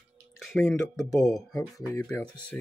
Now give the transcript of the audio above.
Cleaned up the bore. Hopefully you'll be able to see.